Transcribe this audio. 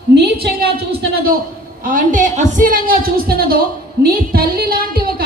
నీచంగా చూస్తున్నదో, అంటే అశ్లీలంగా చూస్తున్నదో, నీ తల్లి లాంటి ఒక